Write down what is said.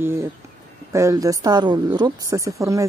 Pe piedestalul rupt să se formeze.